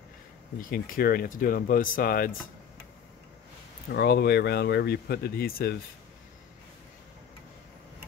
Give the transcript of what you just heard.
And you can cure, and you have to do it on both sides or all the way around wherever you put adhesive.